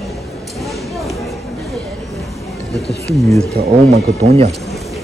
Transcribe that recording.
དེ་ད་སུ་ཉོས་ད། Oh my god, དོང་ཉ།